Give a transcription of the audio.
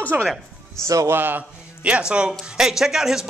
Over there. So, yeah, so, hey, check out his